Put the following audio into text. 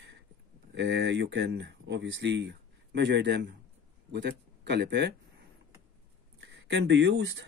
You can obviously measure them with a caliper. Can be used.